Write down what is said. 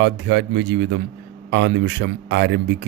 ആധ്യാത്മിക ജീവിതം ആ നിമിഷം ആരംഭിക്കുക.